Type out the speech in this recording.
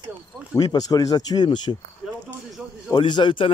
Oui, parce qu'on les a tués, monsieur. On les a euthanasiés.